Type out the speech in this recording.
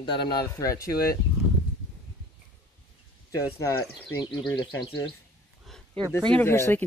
That I'm not a threat to it. So it's not being uber defensive. Here, bring it over here so they can.